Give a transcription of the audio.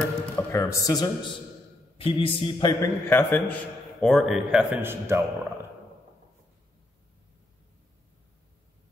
A pair of scissors, PVC piping, half inch, or a half inch dowel rod.